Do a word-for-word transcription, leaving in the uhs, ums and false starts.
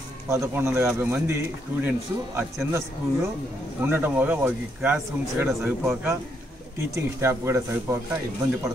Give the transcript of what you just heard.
పదకొండు వందల యాభై మంది స్టూడెంట్స్ ఆ చిన్న స్కూల్లో ఉండటం వల్ల వారికి క్లాస్ రూమ్స్ కూడా సరిపోక, టీచింగ్ స్టాఫ్ కూడా సరిపోక ఇబ్బంది పడుతున్నారు.